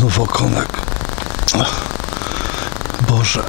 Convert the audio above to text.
Znów okonek. Boże.